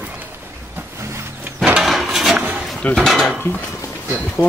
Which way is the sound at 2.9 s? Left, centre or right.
Centre.